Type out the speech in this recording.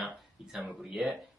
எக்ஸாமுக்குரிய.